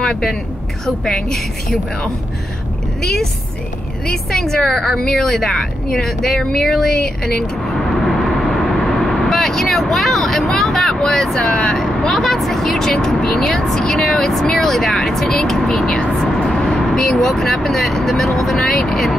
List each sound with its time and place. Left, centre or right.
0.8 s speech: centre
3.0 s a sound: centre
4.1 s speech: centre
8.1 s vehicle: centre
11.1 s speech: centre
11.3 s speech: left
11.7 s speech: centre
16.0 s vehicle: left
16.6 s vehicle: centre
17.0 s speech: centre